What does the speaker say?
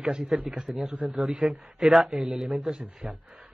Y célticas tenían su centro de origen, era el elemento esencial.